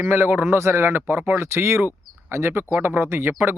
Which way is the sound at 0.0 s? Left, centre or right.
Right.